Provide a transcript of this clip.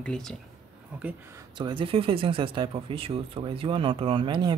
Glitching. Okay, so guys, if you're facing such type of issues, so guys, you are not alone. Many have